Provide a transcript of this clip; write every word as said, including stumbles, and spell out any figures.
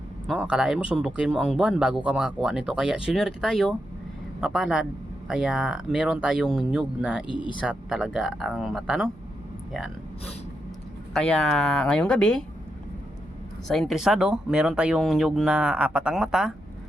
No, akalain mo sundukin mo ang buwan bago ka makakuha nito. Kaya sinwerte tayo, mapalad, kaya meron tayong nyug na iisa talaga ang mata, no? Yan. Kaya ngayong gabi, sa interesado, meron tayong nyug na apat ang mata.